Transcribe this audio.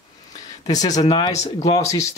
This is a nice glossy